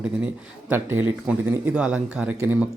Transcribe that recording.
ತಟ್ಟೆಯಲ್ಲಿ ಇಟ್ಕೊಂಡಿದ್ದೀನಿ. ಇದು ಅಲಂಕಾರಕ್ಕೆ ನಿಮಗೆ.